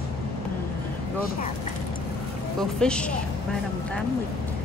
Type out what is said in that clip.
Go Fish 3 đồng 80.